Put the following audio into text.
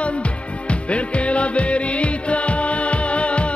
Perché la verità.